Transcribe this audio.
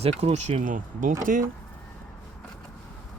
Закручуємо болти.